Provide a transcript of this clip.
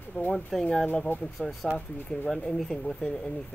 The one thing I love open source software, you can run anything within anything.